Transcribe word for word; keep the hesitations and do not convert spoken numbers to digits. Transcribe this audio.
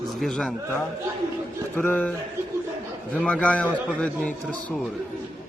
Zwierzęta, które wymagają odpowiedniej tresury.